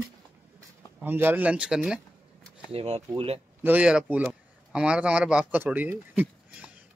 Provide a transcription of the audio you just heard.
हम जा रहे हैं लंच करने। ये हमारा पूल है। देखो ये रहा पूल हमारा, तो हमारे बाप का थोड़ी है।